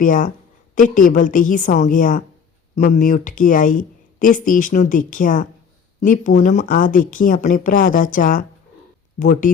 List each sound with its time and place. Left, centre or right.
0.0 s a woman's voice: left